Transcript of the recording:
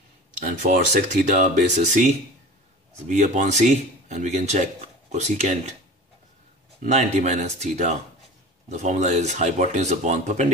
And for sec theta, base is c, it's b upon c, and we can check cosecant 90 minus theta. The formula is hypotenuse upon perpendicular.